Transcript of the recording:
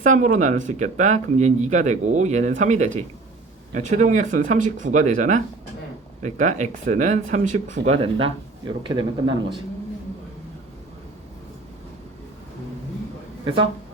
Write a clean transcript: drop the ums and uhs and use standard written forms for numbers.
13으로 나눌 수 있겠다. 그럼 얘는 2가 되고 얘는 3이 되지. 최대 공약수는 39가 되잖아. 네. 그러니까 x는 39가 된다. 이렇게 되면 끝나는 거지. 그래서?